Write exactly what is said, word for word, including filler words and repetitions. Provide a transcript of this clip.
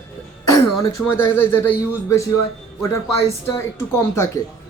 অনেক সময় দেখা যায় যেটা ইউজ বেশি হয়, ওটার প্রাইসটা একটু কম থাকে।